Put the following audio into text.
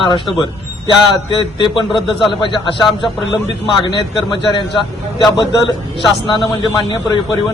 महाराष्ट्रभर ते पण रद्द झालं पाहिजे. अशा आमच्या प्रलंबित मागण्या आहेत कर्मचाऱ्यांच्या. त्याबद्दल शासनानं म्हणजे माननीय परिवहन.